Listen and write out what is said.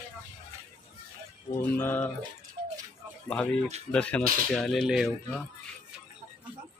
पूर्ण भाविक दर्शनासाठी आलेले आहे का.